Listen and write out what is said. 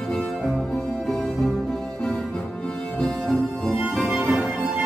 (no speech)